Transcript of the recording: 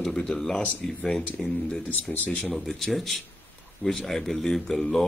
To be the last event in the dispensation of the church, which I believe the Lord.